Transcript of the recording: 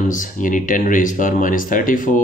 यानी 10 raise power -34।